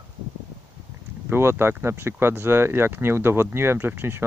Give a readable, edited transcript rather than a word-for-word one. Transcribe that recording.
Było tak na przykład, że jak nie udowodniłem, że w czymś